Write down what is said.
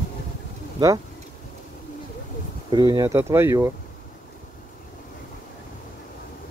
Да? Хрюня, это твое.